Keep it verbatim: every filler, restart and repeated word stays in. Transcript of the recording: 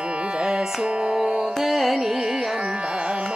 Murasudani Amba.